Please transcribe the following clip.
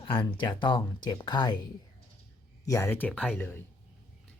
อันจะต้องเจ็บไข้ อย่าได้เจ็บไข้เลย